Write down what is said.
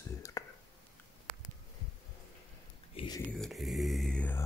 Y si.